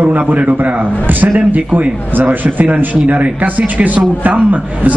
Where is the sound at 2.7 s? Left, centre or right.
Right.